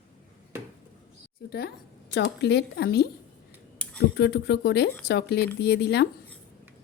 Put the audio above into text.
কিছুটা চকলেট আমি টুকরো টুকরো করে চকলেট দিয়ে দিলাম।